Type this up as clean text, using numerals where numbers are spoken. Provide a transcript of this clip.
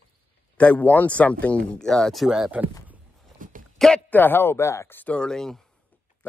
They want something to happen. Get the hell back, Sterling.